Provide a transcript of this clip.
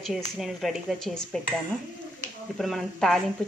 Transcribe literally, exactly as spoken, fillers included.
చేసి నేను రెడీగా చేసి పెట్టాను. ఇప్పుడు మనం తాలింపు.